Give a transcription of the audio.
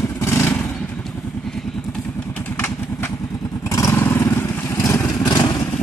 (no speech)